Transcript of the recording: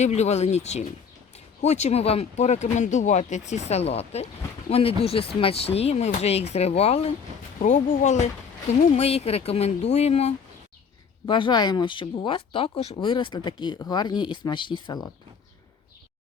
Підживлювали нічим. Хочемо вам порекомендувати ці салати. Вони дуже смачні, ми вже їх зривали, пробували, тому ми їх рекомендуємо. Бажаємо, щоб у вас також виросли такі гарні і смачні салати.